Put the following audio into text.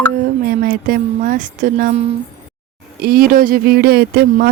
మేమైతే మస్తున్నాం. ఈరోజు వీడియో అయితే.